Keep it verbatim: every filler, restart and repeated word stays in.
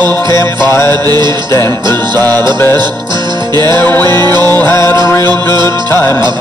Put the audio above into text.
Old campfire days, dampers are the best. Yeah, we all had a real good time up.